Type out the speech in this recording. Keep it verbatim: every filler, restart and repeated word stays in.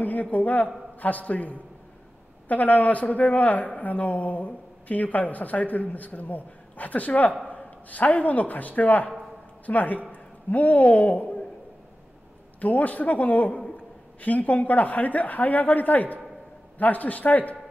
銀行が貸すという。だからそれでまあ、あの金融界を支えてるんですけども、私は最後の貸し手は、つまりもうどうしてもこの貧困から這いで、這い上がりたいと、脱出したいと。